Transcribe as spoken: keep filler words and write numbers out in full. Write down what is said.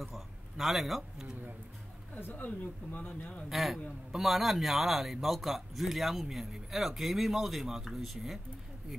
ခေါ်နားလည်ပြီနော်။ အဲ့ဆိုအဲ့လိုမျိုးပမာဏများလာ အဲပမာဏများလာလေ mouse ကရွေ့လျားမှုမြန်လေပဲ။အဲ့တော့ gaming mouse တွေမှာဆိုလို့ရှိရင်။